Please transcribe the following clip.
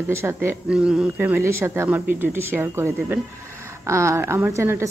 সাথে, ফ্যামিলির সাথে আমার ভিডিওটি শেয়ার করে দেবেন। আর আমার চ্যানেলটা।